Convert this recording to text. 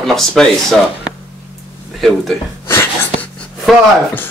Enough space, so he'll do. 5.